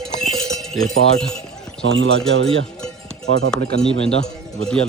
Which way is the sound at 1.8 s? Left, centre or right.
Right.